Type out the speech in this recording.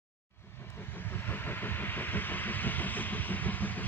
(no speech)